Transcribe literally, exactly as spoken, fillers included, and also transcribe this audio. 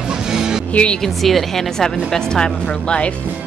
Here you can see that Hannah's having the best time of her life.